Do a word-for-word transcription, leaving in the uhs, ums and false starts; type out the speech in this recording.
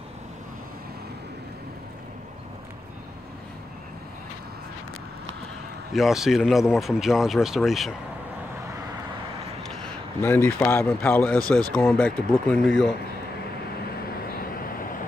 Y'all see it, another one from John's Restoration. ninety-five Impala S S going back to Brooklyn, New York.